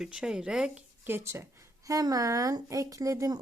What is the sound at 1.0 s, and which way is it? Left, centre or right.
A woman's voice, right.